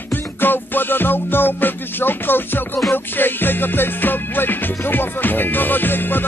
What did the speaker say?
Bingo for the no no, milky choco, choco milkshake, make a taste so great. No one's a technology, but.